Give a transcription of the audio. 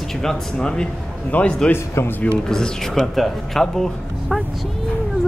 Se tiver um tsunami, nós dois ficamos viúvos. Te contar. Acabou. Patinhos.